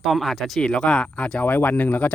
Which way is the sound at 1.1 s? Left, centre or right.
Left.